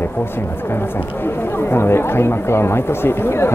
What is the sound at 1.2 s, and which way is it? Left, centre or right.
Speech, left.